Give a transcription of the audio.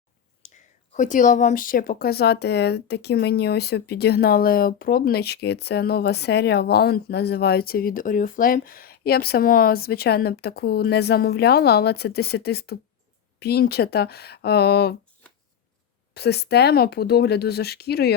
Хотіла вам ще показати, такі мені ось підігнали пробнички. Це нова серія Wound, називається, від Oriflame. Я б сама, звичайно, б таку не замовляла, але це 10-ступінчата система по догляду за шкірою.